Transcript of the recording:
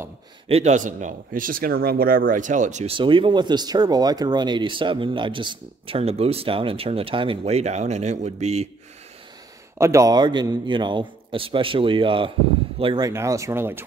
It doesn't know. It's just going to run whatever I tell it to. So even with this turbo, I can run 87. I just turn the boost down and turn the timing way down, and it would be a dog. And, you know, especially like right now, it's running like